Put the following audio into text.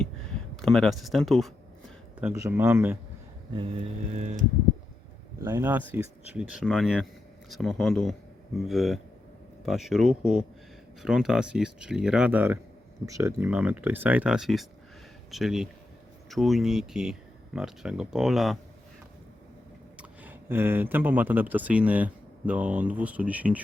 Kamera asystentów. Także mamy lane assist, czyli trzymanie samochodu w pasie ruchu, front assist, czyli radar przedni, mamy tutaj side assist, czyli czujniki martwego pola, tempomat adaptacyjny do 210.